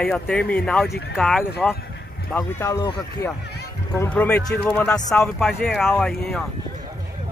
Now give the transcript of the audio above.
Aí, ó, terminal de cargas, ó. O bagulho tá louco aqui, ó. Como prometido, vou mandar salve pra geral aí, hein, ó.